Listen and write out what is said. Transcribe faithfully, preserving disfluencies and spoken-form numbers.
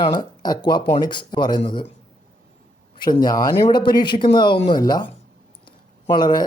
ആണ് അക്വാപോണിക്സ് പറയുന്നത്. പക്ഷെ ഞാനിവിടെ പരീക്ഷിക്കുന്നത് അതൊന്നുമല്ല, വളരെ.